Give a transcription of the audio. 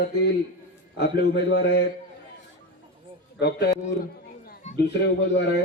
आपले उमेदवार आहेत डॉक्टर, दुसरे उमेदवार आहेत.